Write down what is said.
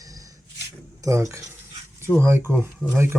Так, цю гайку, гайка.